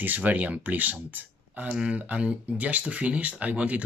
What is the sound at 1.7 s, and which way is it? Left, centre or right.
Speech, right.